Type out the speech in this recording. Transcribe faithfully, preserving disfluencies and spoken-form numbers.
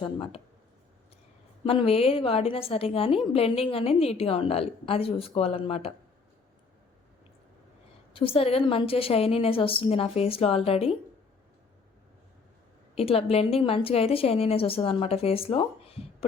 అనమాట. మనం ఏది వాడినా సరే కానీ బ్లెండింగ్ అనేది నీట్గా ఉండాలి, అది చూసుకోవాలన్నమాట. చూస్తారు కదా, మంచిగా షైనీనెస్ వస్తుంది నా ఫేస్లో ఆల్రెడీ. ఇట్లా బ్లెండింగ్ మంచిగా అయితే షైనీనెస్ వస్తుంది అనమాట ఫేస్లో. ఇప్పుడు.